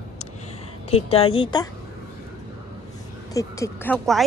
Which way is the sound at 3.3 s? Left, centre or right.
Centre.